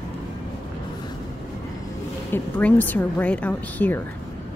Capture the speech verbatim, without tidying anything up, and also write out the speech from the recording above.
It brings her right out here.